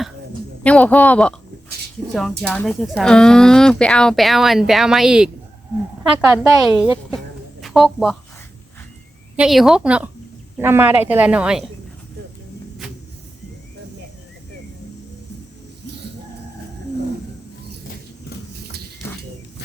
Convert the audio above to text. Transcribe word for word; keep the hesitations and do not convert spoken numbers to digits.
ยังบ่พอบ่ สิบสองเช้าได้สิบสาม อืมไปเอาไปเอาอันไปเอามาอีก ถ้าก็ได้จัก หกบ่ ยังอีกหกเนาะ นำมาได้เท่าละน้อย